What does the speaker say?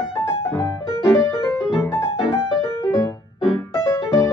(no speech)